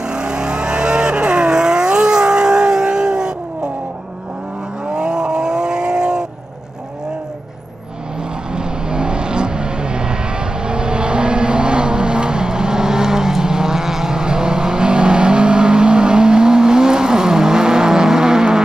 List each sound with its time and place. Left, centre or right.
0.0 s vehicle: right
4.8 s vehicle: right
8.5 s vehicle: right